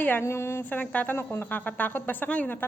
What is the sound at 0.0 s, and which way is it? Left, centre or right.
Speech, left.